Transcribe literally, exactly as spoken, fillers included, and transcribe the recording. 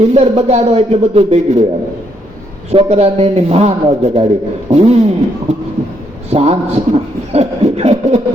નીંદર બગાડો એટલે બધું બગડ્યું એમ. છોકરાને એની માં ન જગાડી, હમ શાંત.